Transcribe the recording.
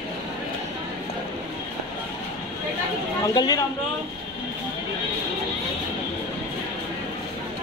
Uncle ji Ram Ram.